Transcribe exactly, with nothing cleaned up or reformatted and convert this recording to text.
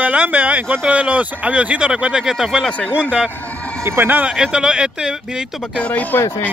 Galán, vea, en contra de los avioncitos. Recuerden que esta fue la segunda. Y pues nada, esto, este videito va a quedar ahí pues en